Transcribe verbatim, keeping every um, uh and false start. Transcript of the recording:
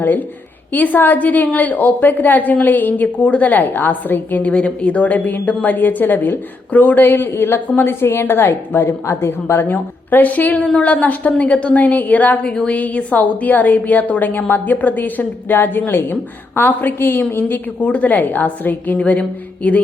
ഈ സാഹചര്യങ്ങളിൽ ഒപെക് രാജ്യങ്ങളെ ഇന്ത്യ കൂടുതലായി ആശ്രയിക്കേണ്ടി വരും. ഇതോടെ വീണ്ടും വലിയ ചെലവിൽ ക്രൂഡ് ഓയിൽ ഇറക്കുമതി ചെയ്യേണ്ടതായി വരും, അദ്ദേഹം പറഞ്ഞു. റഷ്യയിൽ നിന്നുള്ള നഷ്ടം നികത്തുന്നതിന് Iraq, U A E, Saudi Arabia തുടങ്ങിയ മധ്യപ്രദേശ് രാജ്യങ്ങളെയും ആഫ്രിക്കയെയും ഇന്ത്യക്ക് കൂടുതലായി ആശ്രയിക്കേണ്ടി വരും. ഇത്.